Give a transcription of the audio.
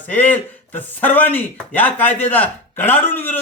असेल तर सर्वांनी या कायद्याचा कडाडून विरोध.